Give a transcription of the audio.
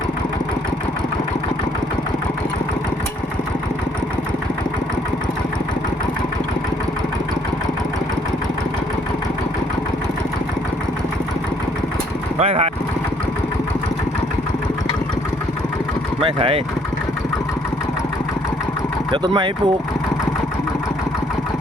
ไม่ไถ ไม่ไถ เดี๋ยวต้นไม้ปลูก